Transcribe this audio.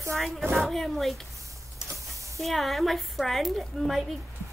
Lying about him, like, yeah, and my friend might be.